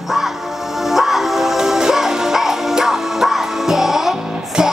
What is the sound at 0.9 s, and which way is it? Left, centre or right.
Music, centre.